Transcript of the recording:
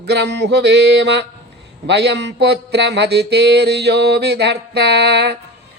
హువేమ వయం పుత్రమదితేర్యో విధర్త.